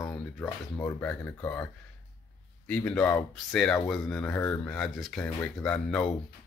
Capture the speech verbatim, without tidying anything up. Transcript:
To drop this motor back in the car. Even though I said I wasn't in a hurry, man, I just can't wait because I know.